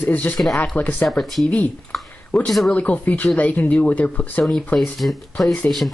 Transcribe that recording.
Is just going to act like a separate TV, which is a really cool feature that you can do with your Sony PlayStation.